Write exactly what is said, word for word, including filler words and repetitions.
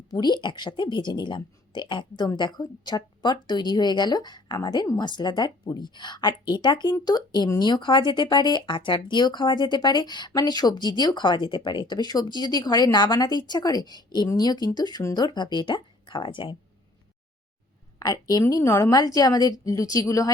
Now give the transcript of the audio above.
পুরি একসাথে ভেজে নিলাম। তো একদম দেখো ঝটপট তৈরি হয়ে গেল আমাদের মশলাদার পুরি। আর এটা কিন্তু এমনিও খাওয়া যেতে পারে, আচার দিয়েও খাওয়া যেতে পারে, মানে সবজি দিয়েও খাওয়া যেতে পারে। তবে সবজি যদি ঘরে না বানাতে ইচ্ছা করে, এমনিও কিন্তু সুন্দরভাবে এটা খাওয়া যায়। আর এমনি নর্মাল যে আমাদের লুচিগুলো হয়।